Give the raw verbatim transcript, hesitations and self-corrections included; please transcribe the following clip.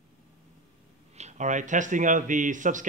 All right, testing out the subscap.